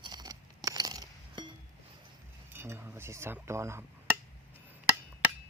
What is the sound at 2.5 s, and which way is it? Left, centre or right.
Cutlery, centre.